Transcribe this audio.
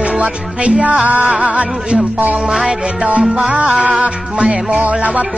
วดพยานเอื้อมปองไม้เด็ดดอกฟ้า ไม่มองแล้วว่า